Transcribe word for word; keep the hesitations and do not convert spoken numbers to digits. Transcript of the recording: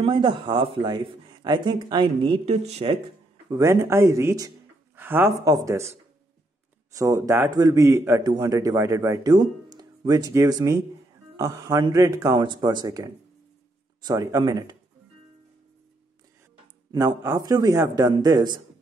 Determine the half-life, I think I need to check when I reach half of this. So that will be a two hundred divided by two, which gives me a hundred counts per second. Sorry, a minute. Now after we have done this,